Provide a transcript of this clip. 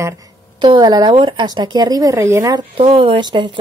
Toda la labor hasta aquí arriba y rellenar todo este